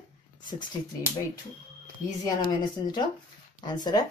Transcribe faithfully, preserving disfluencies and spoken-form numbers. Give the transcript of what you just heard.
Sixty three by two. ஈஸியாக நம்ம என்ன செஞ்சிட்டோம்? ஆன்சரை.